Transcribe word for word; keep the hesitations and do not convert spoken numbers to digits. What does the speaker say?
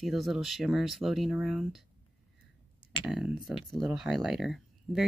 See those little shimmers floating around? And so it's a little highlighter. Very